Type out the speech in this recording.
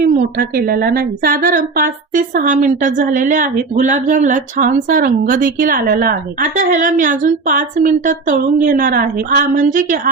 मोठा केलेला नाही. साधारण 5 ते 6 मिनिटं झालेले आहेत. गुलाबजामला छानसा रंग देखील आलेला आहे. आता ह्याला मी अजून 5 मिनिटात तळून घेणार आहे, म्हणजे की.